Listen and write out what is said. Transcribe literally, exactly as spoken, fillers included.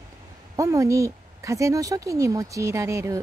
主に風邪の初期に用いられる。